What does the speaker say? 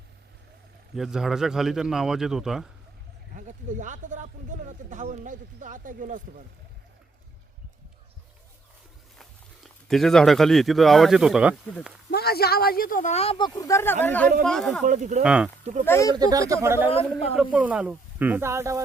या झाडाच्या खाली त्यांना आवाज येत होता. हा का तिथं आता जर आपण गेलो ना तर धावण नाही तर तिथं आता गेलो असतो बरं. त्याच्या झाडाखाली तिथं आवाज येत होता का? तिथं. मग अशी आवाज येत होता, बकरू धरला. आम्ही गेलो, मी इकडून पळत इकडं. तिकडं पळत गेलो, ते डरच्या फडायला लागलो म्हणून मी इकडं पळून आलो. माझा आरडा.